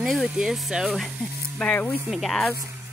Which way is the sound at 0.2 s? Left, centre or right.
Centre.